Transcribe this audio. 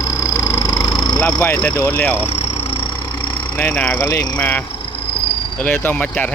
รับไว้แต่โดนแล้ว นายหนาก็เร่งมา ก็เลยต้องมาจัด